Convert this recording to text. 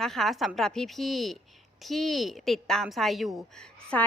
นะคะสำหรับพี่ๆที่ติดตามทรายอยู่ทราย